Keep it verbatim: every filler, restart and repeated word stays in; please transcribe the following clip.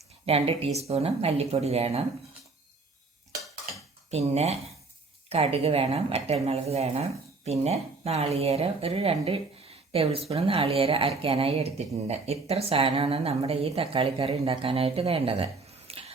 രണ്ട് ടീസ്പൂണ് മല്ലിപ്പൊടി വേണം. പിന്നെ കടുക് വേണം, വറ്റൽമുളക് വേണം. പിന്നെ നാളികേരം ഒരു രണ്ട് ടേബിൾ സ്പൂൺ നാളികേരം അരയ്ക്കാനായി എടുത്തിട്ടുണ്ട്. ഇത്ര സാധനമാണ് നമ്മുടെ ഈ തക്കാളി കറി ഉണ്ടാക്കാനായിട്ട് വേണ്ടത്.